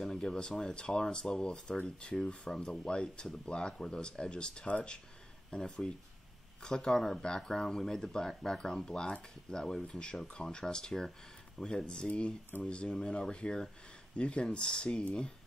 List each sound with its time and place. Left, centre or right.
0.0 s speech: centre
2.5 s speech: centre